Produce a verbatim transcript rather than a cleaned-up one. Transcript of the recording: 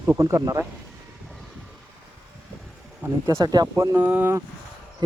Token करणार आहे आणि त्यासाठी आपण.